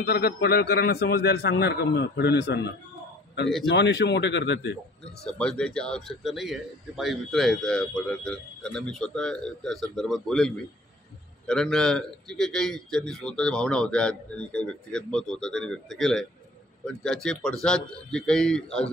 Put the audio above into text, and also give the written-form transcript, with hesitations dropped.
अंतर्गत पडळकरांना समज द्यायला सांगणार का मग फडणवीसांना? कारण नॉन इश्यू मोठे करतात ते. नाही, समज द्यायची आवश्यकता नाही आहे. ते माझे मित्र आहेत पडळकर, त्यांना मी स्वतः त्या संदर्भात बोलेल मी. कारण ठीक आहे, काही त्यांनी स्वतःच्या भावना होत्या, त्यांनी काही व्यक्तिगत मत होतं, त्यांनी व्यक्त केलं आहे, पण त्याचे पडसाद जे काही आज.